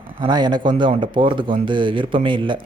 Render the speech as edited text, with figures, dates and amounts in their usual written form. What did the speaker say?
ஆனால் எனக்கு வந்து அவன்கிட்ட போகிறதுக்கு வந்து விருப்பமே இல்லை.